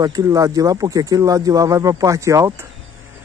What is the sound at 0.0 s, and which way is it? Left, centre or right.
Speech, centre.